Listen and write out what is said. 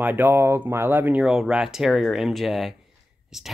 My dog, my 11-year-old rat terrier, MJ, is